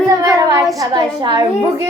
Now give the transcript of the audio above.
Merhaba arkadaşlar. Bugün